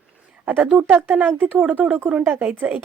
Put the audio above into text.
आता दूध टाकताना अगदी थोडं थोडं करून टाकायचं. एक.